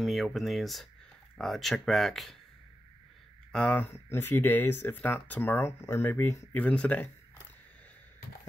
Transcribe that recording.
Me open these. Check back in a few days, if not tomorrow, or maybe even today.